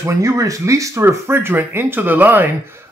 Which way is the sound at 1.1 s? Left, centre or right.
Right.